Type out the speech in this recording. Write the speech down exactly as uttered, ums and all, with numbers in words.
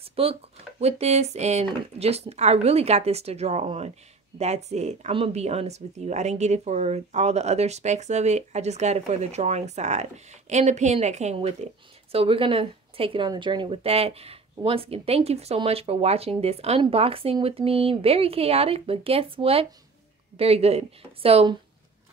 book with this, and just I really got this to draw on. That's it. I'm gonna be honest with you. I didn't get it for all the other specs of it. I just got it for the drawing side and the pen that came with it. So we're gonna take it on the journey with that. Once again, thank you so much for watching this unboxing with me. Very chaotic, but guess what? Very good. So